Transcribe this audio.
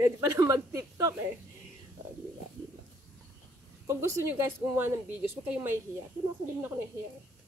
Pwede pala mag-TikTok eh. Oh, diba, diba? Kung gusto nyo guys gumawa ng videos, huwag kayong mahihiya. Pero ako hindi naman ako nahihiya.